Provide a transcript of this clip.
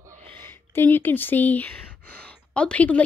Then you can see all the people that